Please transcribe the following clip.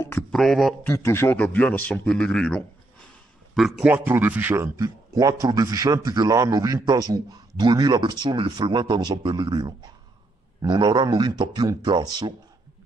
Che prova tutto ciò che avviene a San Pellegrino per quattro deficienti che la hanno vinta su 2000 persone che frequentano San Pellegrino. Non avranno vinta più un cazzo.